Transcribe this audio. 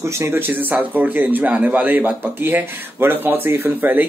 कुछ नहीं तो 6 से 7 करोड़ के रेंज में आने वाला है, ये बात पक्की है। Word of mouth से ये फिल्म फैलेगी।